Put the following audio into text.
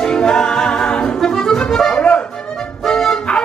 Chingar.